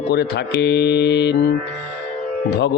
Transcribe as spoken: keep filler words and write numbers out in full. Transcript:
করে থাকেন। ভগ।